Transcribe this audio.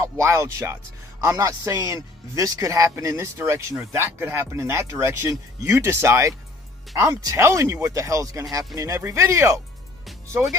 Wild shots. I'm not saying this could happen in this direction or that could happen in that direction. You decide. I'm telling you what the hell is going to happen in every video. So again,